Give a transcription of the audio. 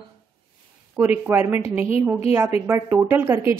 को रिक्वायरमेंट नहीं होगी। आप एक बार टोटल करके।